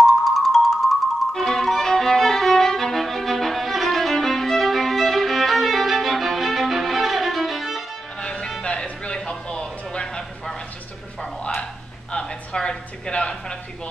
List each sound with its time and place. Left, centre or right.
0.0 s marimba: centre
1.3 s violin: centre
8.2 s music: centre
12.1 s a sound: left
13.1 s speech: left